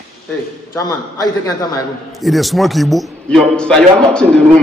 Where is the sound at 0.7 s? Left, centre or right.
Centre.